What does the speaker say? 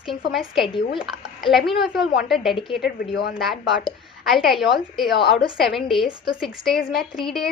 Asking for my schedule, let me know if you all want a dedicated video on that, but I'll tell you all, out of 7 days, so 6 days mein 3 days.